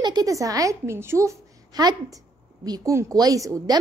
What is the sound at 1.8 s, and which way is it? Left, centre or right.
A woman's voice, right.